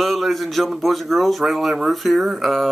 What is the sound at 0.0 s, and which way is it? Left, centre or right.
Speech, centre.